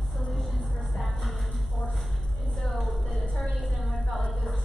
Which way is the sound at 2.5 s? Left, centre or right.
Centre.